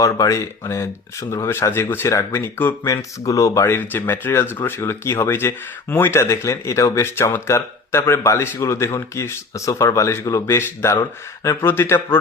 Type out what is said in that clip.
বাড়ি মানে সুন্দরভাবে সাজিয়ে গুছিয়ে রাখবেন, ইকুইপমেন্টস গুলো, বাড়ির যে ম্যাটেরিয়ালস গুলো সেগুলো কি হবে। যে মইটা দেখলেন, এটাও বেশ চমৎকার। তারপরে বালিশগুলো দেখুন, কি সোফার বালিশগুলো বেশ দারুণ। মানে প্রতিটা।